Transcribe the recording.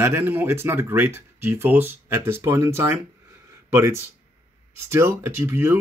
That anymore. It's not a great GeForce at this point in time, but it's still a GPU.